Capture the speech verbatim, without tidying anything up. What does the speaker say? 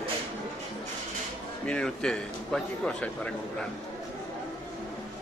Miren ustedes, cualquier cosa hay para comprar.